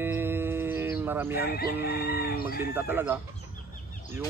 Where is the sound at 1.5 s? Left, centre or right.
Left.